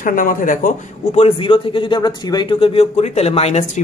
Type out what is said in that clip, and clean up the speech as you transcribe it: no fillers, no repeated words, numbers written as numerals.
ঠান্ডা মাথায় দেখো, উপরে 0 থেকে যদি আমরা 3/2 কে বিয়োগ করি তাহলে -3।